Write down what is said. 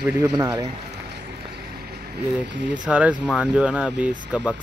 Video बना रहे हैं। ये देखें, ये सारा सामान जो है ना अभी इसका बक्स।